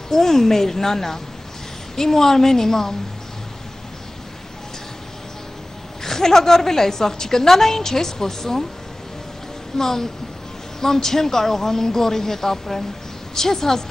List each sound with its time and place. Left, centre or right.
0.1 s a woman's voice: centre
6.0 s a woman's voice: centre
9.8 s a woman's voice: centre